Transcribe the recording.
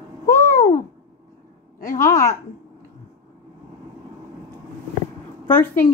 Woo! It's hot. First thing